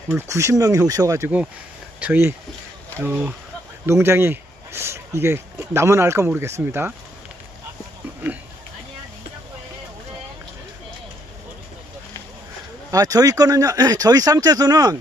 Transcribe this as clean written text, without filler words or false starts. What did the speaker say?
오늘 90명이 오셔가지고 저희 농장이 이게 남아날까 모르겠습니다. 아, 저희 거는요, 저희 쌈채소는.